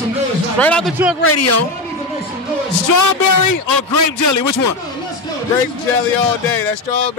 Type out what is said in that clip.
Straight out the trunk radio. Strawberry or grape jelly? Which one? Grape jelly all day. That strawberry.